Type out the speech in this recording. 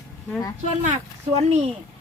ส่วนมากสวนนี่